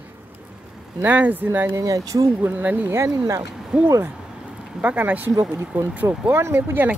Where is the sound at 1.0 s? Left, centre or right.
Right.